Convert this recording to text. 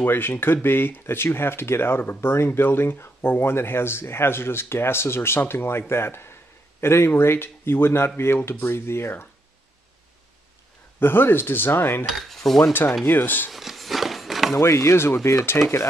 Situation could be that you have to get out of a burning building or one that has hazardous gases or something like that. At any rate, you would not be able to breathe the air. The hood is designed for one-time use, and the way to use it would be to take it